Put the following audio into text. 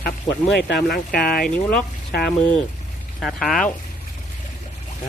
ครับปวดเมื่อยตามร่างกายนิ้วล็อกชามือ ชาเท้า